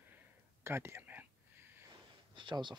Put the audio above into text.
Goddamn, man. This job's a